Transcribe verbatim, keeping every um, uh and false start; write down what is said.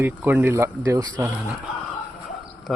ಇಟ್ಕೊಂಡಿಲ್ಲ ದೇವಸ್ಥಾನನ.